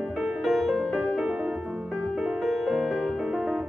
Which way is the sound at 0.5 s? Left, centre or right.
Centre.